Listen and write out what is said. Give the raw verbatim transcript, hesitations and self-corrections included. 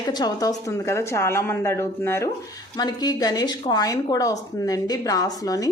చవితి వస్తుంది కదా, చాలా మంది అడుగుతున్నారు. మనకి గణేష్ కాయిన్ కూడా వస్తుందండి బ్రాస్లోని.